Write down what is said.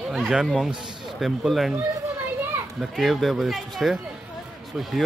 Jain monks temple and the cave there where to stay. So here.